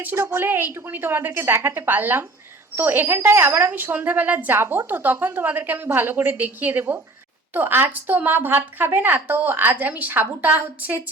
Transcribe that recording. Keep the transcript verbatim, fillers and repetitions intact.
ছিল বলে এইটুকুনি তোমাদেরকে দেখাতে পারলাম। তো এখানটায় আবার আমি সন্ধ্যাবেলা যাব, তো তখন তোমাদেরকে আমি ভালো করে দেখিয়ে দেবো। তো আজ তো মা ভাত খাবে না, তো আজ আমি সাবুটা হচ্ছে।